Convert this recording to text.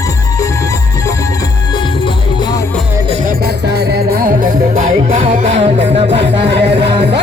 बायका कालत म्हाताऱ्या रानात, बायका कालत म्हाताऱ्या रानात.